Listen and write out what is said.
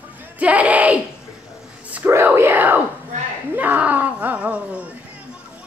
Denny! Screw you! No!